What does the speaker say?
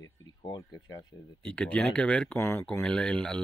Frijol que se hace de Y que tiene que ver con